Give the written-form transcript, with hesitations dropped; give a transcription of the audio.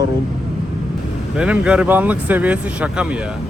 Benim garibanlık seviyesi şaka mı ya?